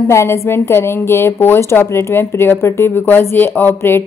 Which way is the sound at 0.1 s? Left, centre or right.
Left.